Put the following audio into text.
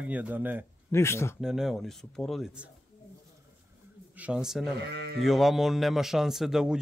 Da ne. Ništa. Ne, oni su porodica. Šanse nema. I ovamo nema šanse da uđe.